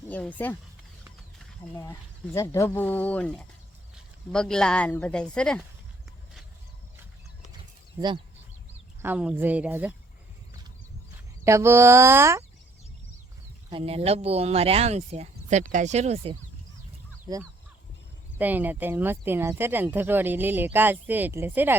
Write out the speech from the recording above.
એવું છે. અને જો ઢબુ ને બગલા ને બધા સરે. જો આમ જઈ રહ્યા છે ઢબુ અને લબુ અમારે આમ છે, ઝટકા શરૂ છે. જો તઈને તઈને મસ્તીના છે ને, ધરોડી લીલી કાચ છે એટલે સેરા.